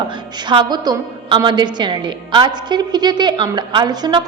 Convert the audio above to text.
স্বাগতম আমাদের চ্যানেলে। আজকের ভিডিওতে আমরা আলোচনা